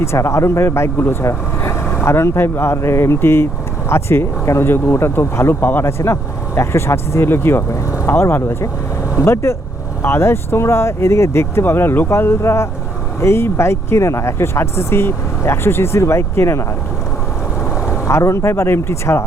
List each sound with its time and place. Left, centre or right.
0.0 s speech: left
18.1 s speech: left